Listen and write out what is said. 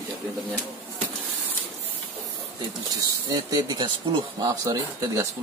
Ya, printernya T310, maaf sorry, T310.